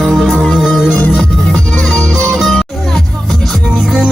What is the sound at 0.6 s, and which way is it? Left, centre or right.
Music, centre.